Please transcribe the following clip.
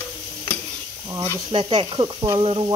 I'll just let that cook for a little while.